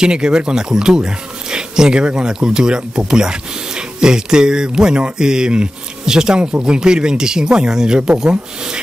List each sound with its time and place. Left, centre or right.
0.0 s speech: centre